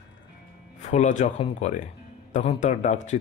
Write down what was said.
ফোলা জখম করে। তখন তার ডাক।